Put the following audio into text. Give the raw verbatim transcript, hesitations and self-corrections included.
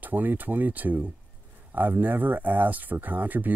twenty twenty-two. I've never asked for contributions.